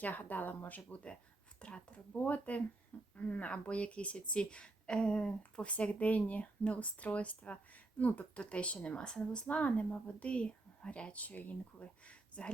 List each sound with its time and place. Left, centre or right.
0.0 s speech: left
2.1 s speech: left; by 9.4 s centre
9.5 s speech: left